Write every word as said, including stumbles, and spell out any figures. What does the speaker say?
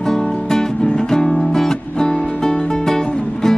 (no speech)